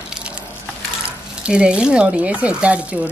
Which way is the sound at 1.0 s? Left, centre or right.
Centre.